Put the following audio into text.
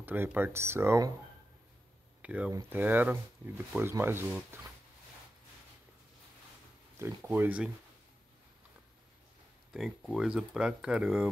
Outra repartição, que é 1 tera, e depois mais outro. Tem coisa, hein? Tem coisa pra caramba.